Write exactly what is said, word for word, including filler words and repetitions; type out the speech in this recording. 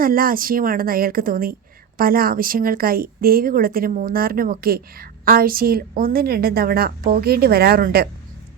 നല്ല ആശയമാണെന്ന് അയാൾക്ക് തോന്നി. പല ആവശ്യങ്ങൾക്കായി ദേവികുളത്തിനും മൂന്നാറിനുമൊക്കെ ആഴ്ചയിൽ ഒന്നും രണ്ടും തവണ പോകേണ്ടി വരാറുണ്ട്.